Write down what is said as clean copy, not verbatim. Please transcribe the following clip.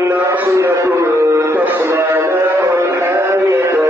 ناصية تصلى نارا حامية.